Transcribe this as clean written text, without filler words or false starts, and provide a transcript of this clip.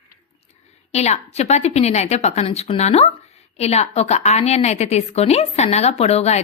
ఇలా చపాతీ పిండిని అయితే పక్కన ఉంచుకున్నాను. ఇలా ఒక ఆనియన్ అయితే తీసుకొని సన్నగా పొడవుగా.